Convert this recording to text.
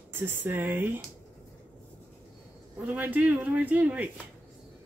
To say, what do I do? What do I do? Wait.